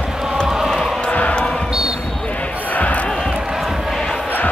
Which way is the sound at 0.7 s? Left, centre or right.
Centre.